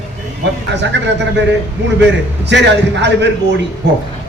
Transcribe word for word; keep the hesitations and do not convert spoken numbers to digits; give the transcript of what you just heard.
மொத்த சங்கத்துல எத்தனை பேரு? மூணு பேரு. சரி, அதுக்கு நாலு பேருக்கு ஓடி போ.